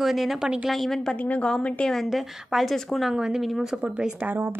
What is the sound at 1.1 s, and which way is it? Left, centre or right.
Speech, left.